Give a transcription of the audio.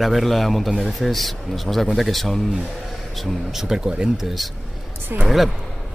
A verla un montón de veces nos hemos dado cuenta que son súper coherentes. Sí. Parece que la